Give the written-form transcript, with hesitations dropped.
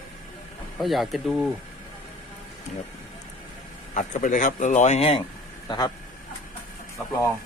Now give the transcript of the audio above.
เขาอยากจะดู นี่ครับ อัดเข้าไปเลยครับ แล้วรอให้แห้งนะครับ รับรอง